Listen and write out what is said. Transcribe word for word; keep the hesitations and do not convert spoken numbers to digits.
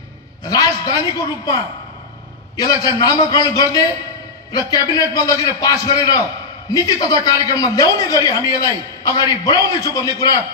राजधानीको रूपमा यसलाई चाहिँ नामाकरण गर्ने र क्याबिनेटमा लगेर पास गरेर नीति तथा कार्यक्रममा ल्याउने गरी हामी यसलाई अगाडि बढाउनेछौँ भन्ने कुरा।